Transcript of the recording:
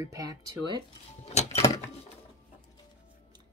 Pack to it.